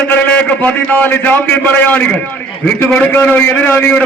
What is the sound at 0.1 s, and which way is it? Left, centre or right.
A man's voice, left.